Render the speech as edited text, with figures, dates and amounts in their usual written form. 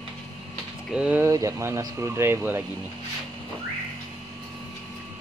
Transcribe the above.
Kejap, mana screwdriver lagi ni?